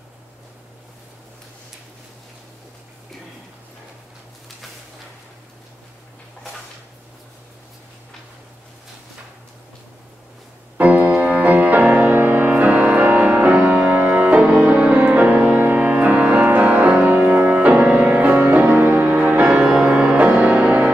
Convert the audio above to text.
(no speech)